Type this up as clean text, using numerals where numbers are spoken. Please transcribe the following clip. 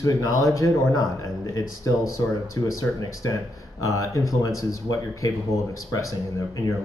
To acknowledge it or not, and it still sort of, to a certain extent, influences what you're capable of expressing in your